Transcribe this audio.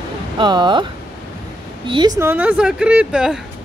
А, есть, но она закрыта.